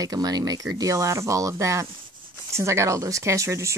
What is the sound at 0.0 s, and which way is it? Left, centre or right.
Speech, right.